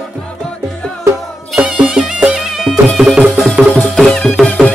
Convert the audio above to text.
(no speech)